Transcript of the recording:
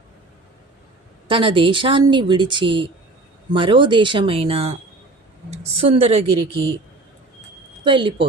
తన దేశాన్ని విడిచి మరో దేశమైన సుందరగిరికి వెళ్ళిపోతాడు.